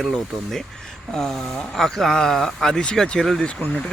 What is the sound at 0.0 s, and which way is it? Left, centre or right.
Speech, centre.